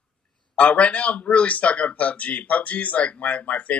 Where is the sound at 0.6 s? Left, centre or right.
Left.